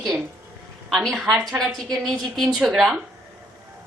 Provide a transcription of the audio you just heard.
Chicken আমি হাড় ছাড়া চিকেন নিয়েছি 300 গ্রাম।